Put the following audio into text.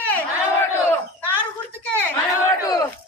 Car గుర్తుకే.